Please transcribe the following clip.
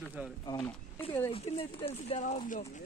అవును. కదా ఎక్కిందైతే తెలిసింది ఎలా ఉందో.